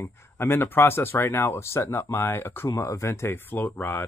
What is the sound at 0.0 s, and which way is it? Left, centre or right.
Speech, left.